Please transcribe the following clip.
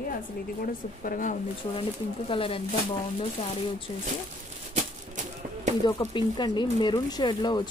అసలు ఇది కూడా సూపర్గా ఉంది చూడండి. పింక్ కలర్ ఎంత బాగుందో శారీ వచ్చేసి. ఇది ఒక పింక్ అండి, మెరూన్ షేడ్లో.